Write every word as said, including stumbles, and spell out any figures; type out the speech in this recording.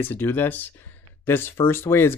To do this. This first way is